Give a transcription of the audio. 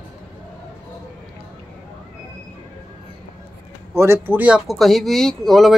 और ये पूरी आपको कहीं भी ऑल ओवर।